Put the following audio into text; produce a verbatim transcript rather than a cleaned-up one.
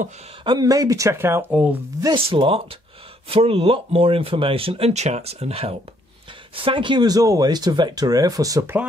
And maybe check out all this lot for a lot more information and chats and help. Thank you as always to Vectorair for supplying.